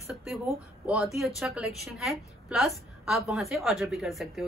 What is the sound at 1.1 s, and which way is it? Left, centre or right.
A woman's voice, centre.